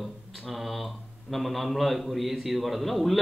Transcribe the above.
நம்ம நார்மலாக ஒரு ஏசி இது வரதுல உள்ள.